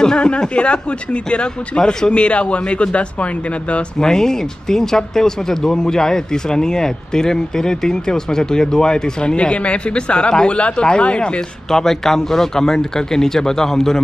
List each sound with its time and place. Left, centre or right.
0.0 s speech: left
4.0 s speech: centre
11.7 s speech: centre